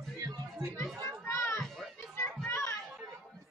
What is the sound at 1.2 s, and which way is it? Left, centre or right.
Children playing, left.